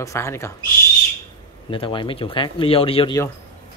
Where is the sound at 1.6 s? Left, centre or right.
Centre.